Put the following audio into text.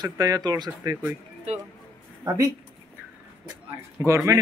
सकता है या तोड़ सकते हैं कोई? तो अभी गवर्नमेंट।